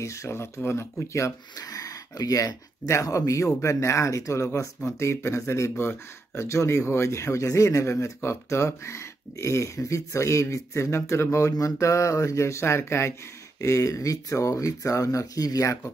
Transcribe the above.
Alatt van a kutya, ugye, de ami jó benne, állítólag azt mondta éppen az előbb a Johnny, hogy az én nevemet kapta, Vica, nem tudom, ahogy mondta, hogy a sárkány Vica-nak hívják a